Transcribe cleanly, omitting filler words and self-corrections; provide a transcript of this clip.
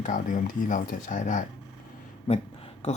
เก่าเดิมที่เราจะใช้ได้ ก็